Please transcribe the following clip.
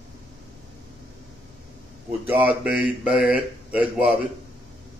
What God made bad, Edwabit.